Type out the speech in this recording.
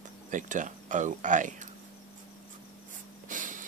Vector OA.